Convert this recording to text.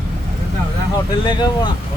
ഹോട്ടലിലേക്ക് പോണം.